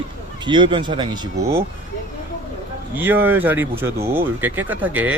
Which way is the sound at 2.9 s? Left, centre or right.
Centre.